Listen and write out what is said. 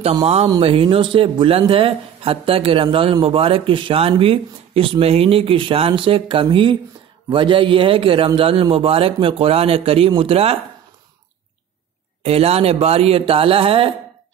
तमाम महीनों से बुलंद है, हत्ता कि रमज़ानुल मुबारक की शान भी इस महीने की शान से कम ही। वजह यह है कि रमज़ानुल मुबारक में कुरान करीम उतरा, ऐलान बारी ताला है।